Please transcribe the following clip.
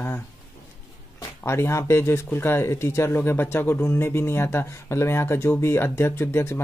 और यहाँ पे जो स्कूल का टीचर लोग है, बच्चा को ढूंढने भी नहीं आता। मतलब यहाँ का जो भी अध्यक्ष उध्यक्ष।